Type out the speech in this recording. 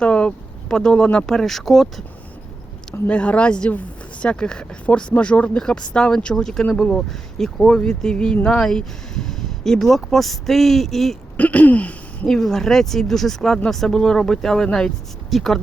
Подолано перешкод, негараздів, всяких форс-мажорних обставин, чого тільки не було. І ковід, і війна, і блокпости, і в Греції дуже складно все було робити, але навіть ті кордони.